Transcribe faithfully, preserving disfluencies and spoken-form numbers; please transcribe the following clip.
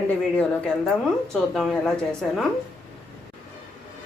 వీడియోలోకి వెళ్దాము, చూద్దాం ఎలా చేశానో.